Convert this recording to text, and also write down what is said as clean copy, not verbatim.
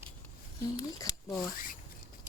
เฮ้ย คักบ่